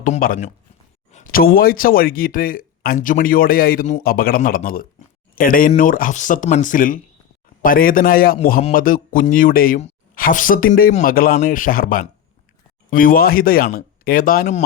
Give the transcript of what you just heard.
പറഞ്ഞു. ചൊവ്വാഴ്ച വൈകിട്ട് 5 മണിയോടെയായിരുന്നു അപകടം നടന്നത്. എടയന്നൂർ ഹഫ്സത്ത് മൻസിലിൽ പരേതനായ മുഹമ്മദ് കുഞ്ഞിയുടെയും ഹഫ്സത്തിന്റെയും മകളാണ് ഷഹർബാൻ. വിവാഹിതയാണ്. ഏതാനും